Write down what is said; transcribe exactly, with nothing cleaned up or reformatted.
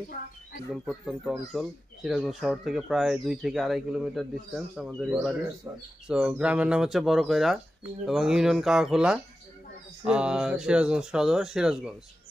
একদম প্রত্যন্ত অঞ্চল, সিরাজগঞ্জ শহর থেকে প্রায় দুই থেকে আড়াই কিলোমিটার ডিস্টেন্স আমাদের এই বাড়ি। তো গ্রামের নাম হচ্ছে বড়কয়রা এবং ইউনিয়ন কাওয়াখোলা, আর সিরাজগঞ্জ সদর, সিরাজগঞ্জ।